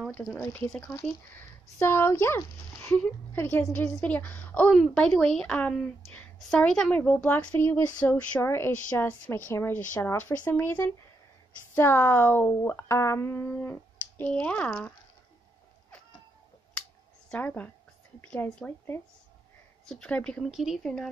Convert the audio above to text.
It doesn't really taste like coffee. So, yeah. Hope you guys enjoyed this video. Oh, and by the way, sorry that my Roblox video was so short. It's just my camera just shut off for some reason. So, yeah. Starbucks. Hope you guys like this. Subscribe to Gummy Cutie if you're not.